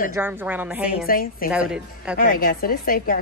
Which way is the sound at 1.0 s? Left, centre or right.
Left.